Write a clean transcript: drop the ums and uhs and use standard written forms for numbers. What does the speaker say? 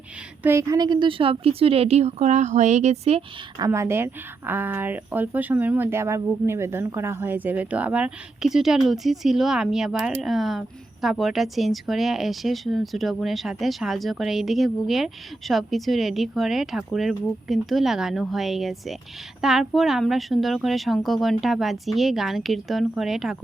তো এখানে কিন্তু সব কিছু রেডি করা হয়ে গেছে আমাদের, আর অল্প সময়ের মধ্যে আবার বুক নিবেদন করা হয়ে যাবে। তো আবার কিছুটা লুচি ছিল, আমি আবার কাপড়টা চেঞ্জ করে এসে ছোটো বোনের সাথে সাহায্য করে এইদিকে বুকের সব কিছু রেডি করে ঠাকুরের বুক কিন্তু লাগানো হয়ে গেছে। তারপর আমরা সুন্দর করে শঙ্খ ঘণ্টা বাজিয়ে গান কীর্তন করে ঠাকুর।